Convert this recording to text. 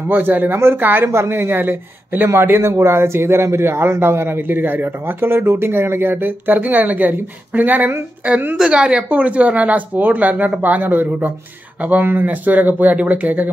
സംഭവം വെച്ചാൽ നമ്മളൊരു കാര്യം പറഞ്ഞു കഴിഞ്ഞാൽ വലിയ മടിയൊന്നും കൂടാതെ ചെയ്തു തരാൻ പറ്റിയ ആളുണ്ടാവും പറഞ്ഞാൽ വലിയൊരു കാര്യം കേട്ടോ. ബാക്കിയുള്ള ഡ്യൂട്ടിയും കാര്യങ്ങളൊക്കെ ആയിട്ട് തിരക്കും കാര്യങ്ങളൊക്കെ ആയിരിക്കും. പക്ഷെ ഞാൻ എന്ത് കാര്യം എപ്പോൾ വിളിച്ചു പറഞ്ഞാലും ആ സ്പോട്ടിൽ അരുണേട്ടൻ പാഞ്ഞോണ്ട് വരും കേട്ടോ. അപ്പം നെക്സ്റ്റ് വരെയൊക്കെ പോയി അടിപൊളി കേക്കൊക്കെ.